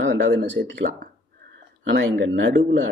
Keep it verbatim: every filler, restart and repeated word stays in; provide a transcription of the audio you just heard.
ரெண்டாவது எண்ணை சேர்த்திக்கலாம். ஆனால் இங்கே நடுவில்.